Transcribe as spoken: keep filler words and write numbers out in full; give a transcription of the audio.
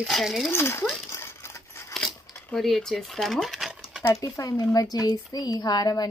Gift అనేది మీకు courier చేస్తాము. Thirty five members చేయిస్తే ఈ హారం.